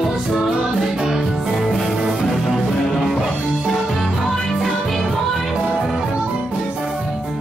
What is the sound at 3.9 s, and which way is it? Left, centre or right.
Music, centre.